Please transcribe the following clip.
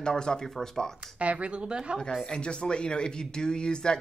off your first box. Every little bit helps. Okay, and just to let you know, if you do use that